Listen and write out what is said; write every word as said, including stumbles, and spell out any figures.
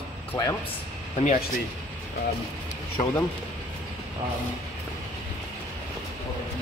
Clamps. Let me actually um, show them. Um,